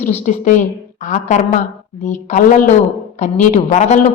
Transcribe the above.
సృష్టిస్తే ఆ కర్మ నీ కళ్ళల్లో కన్నీటి వరదలను.